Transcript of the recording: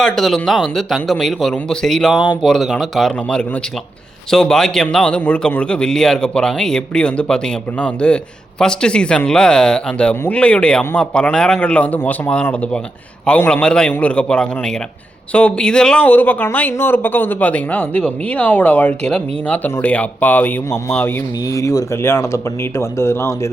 காட்டுதலும் தான் வந்து தங்கமயில் ரொம்ப சரியில்லாமல் போகிறதுக்கான காரணமாக இருக்குன்னு வச்சுக்கலாம். ஸோ பாக்கியம் தான் வந்து முழுக்க முழுக்க வில்லியாக இருக்க போகிறாங்க. எப்படி வந்து பார்த்திங்க அப்படின்னா வந்து ஃபஸ்ட்டு சீசனில் அந்த முல்லையுடைய அம்மா பல நேரங்களில் வந்து மோசமாக தான் நடந்துப்பாங்க. அவங்கள மாதிரி தான் இவங்களும் இருக்க போகிறாங்கன்னு நினைக்கிறேன். ஸோ இதெல்லாம் ஒரு பக்கம்னா, இன்னொரு பக்கம் வந்து பார்த்திங்கன்னா வந்து இப்போ மீனாவோட வாழ்க்கையில் மீனா தன்னுடைய அப்பாவையும் அம்மாவையும் மீறி ஒரு கல்யாணத்தை பண்ணிட்டு வந்ததெல்லாம் வந்து.